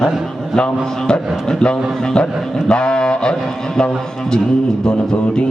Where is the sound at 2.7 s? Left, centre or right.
Left.